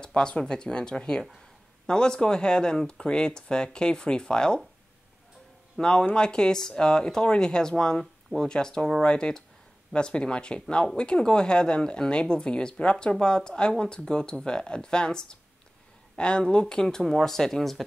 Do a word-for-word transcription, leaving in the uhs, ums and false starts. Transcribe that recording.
Password that you enter here. Now let's go ahead and create the K three file. Now in my case, uh, it already has one. We'll just overwrite it. That's pretty much it. Now we can go ahead and enable the U S B Raptor, but I want to go to the advanced and look into more settings that